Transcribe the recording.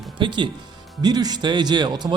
Peki 1.3 TC otomatik.